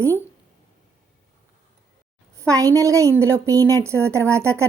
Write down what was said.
ఫైనల్గా ఇందులో పీనట్స్, తర్వాత.